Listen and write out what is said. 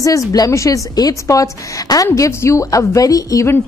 Blemishes, age spots and gives you a very even.